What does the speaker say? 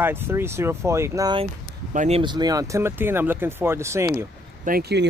530489. My name is Leon Thimothy, and I'm looking forward to seeing you. Thank you.